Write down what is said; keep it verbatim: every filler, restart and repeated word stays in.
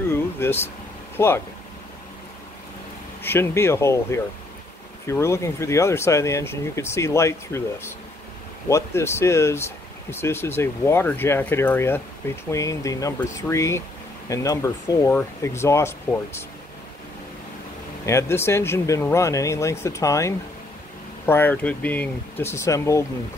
Through this plug. Shouldn't be a hole here. If you were looking through the other side of the engine, you could see light through this. What this is, is this is a water jacket area between the number three and number four exhaust ports. Had this engine been run any length of time prior to it being disassembled and